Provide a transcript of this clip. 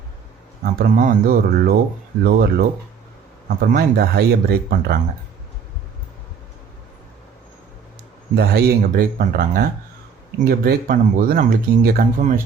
அப்புறமா வந்து ஒரு low, lower low, அப்புறமா இந்த ஹையை பிரேக் பண்ணுறாங்க. இந்த ஹையை இங்கே பிரேக் பண்ணுறாங்க. இங்கே பிரேக் பண்ணும்போது நம்மளுக்கு இங்கே கன்ஃபர்மேஷன்.